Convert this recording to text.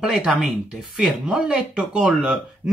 Completamente fermo a letto col